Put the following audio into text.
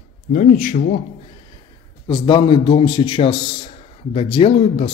Но ничего, сданный дом сейчас доделают,